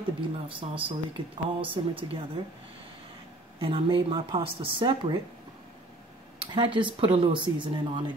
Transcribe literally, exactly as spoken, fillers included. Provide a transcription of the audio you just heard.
The BeLoved sauce so it could all simmer together. And I made my pasta separate. And I just put a little seasoning on it.